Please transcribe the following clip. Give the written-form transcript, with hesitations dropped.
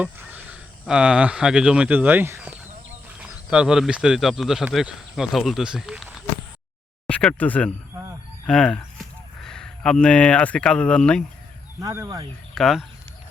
আগে জমিতে যাই, তারপরে বিস্তারিত আপনাদের সাথে কথা বলতেছি। ঘাস কাটতেছেন? হ্যাঁ, আপনি আজকে কাজে যান নাই? না রে ভাই। কা?